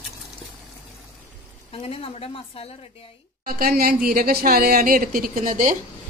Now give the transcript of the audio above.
അങ്ങനെ നമ്മുടെ മസാല റെഡിയായി. ആക്കാൻ ഞാൻ ജീരകശാലയാണ് എടുത്തിരിക്കുന്നത്.